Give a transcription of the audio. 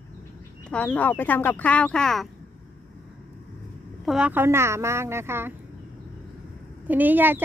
ถอนออกไปทำกับข้าวค่ะ เพราะว่าเขาหนามากนะคะ ทีนี้ยาย